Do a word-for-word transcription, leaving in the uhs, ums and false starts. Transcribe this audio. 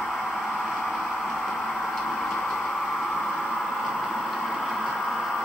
(no speech)